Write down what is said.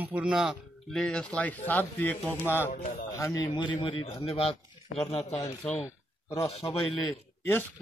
सम्पूर्णले यसलाई साथ दिएकोमा हामी मुरी मुरी धन्यवाद गर्न चाहन्छौँ र सबैले यस।